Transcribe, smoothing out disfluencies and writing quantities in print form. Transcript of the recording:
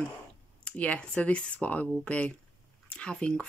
Yeah, so this is what I will be having.